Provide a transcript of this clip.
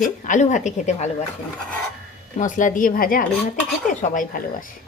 আলু ভাতে খেতে ভালোবাসে না, মশলা দিয়ে ভাজা আলু ভাতে খেতে সবাই ভালোবাসে।